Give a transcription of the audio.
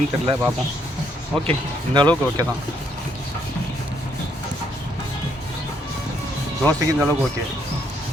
தெரியல, பார்ப்போம். ஓகே, இந்த அளவுக்கு ஓகே தான். தோசைக்கு இந்த அளவுக்கு ஓகே.